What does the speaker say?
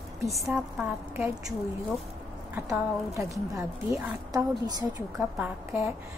Bisa pakai cuyuk atau daging babi, atau bisa juga pakai